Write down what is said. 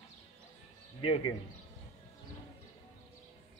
Byen ok.